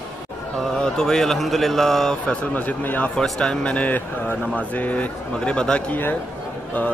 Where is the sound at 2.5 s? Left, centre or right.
Left.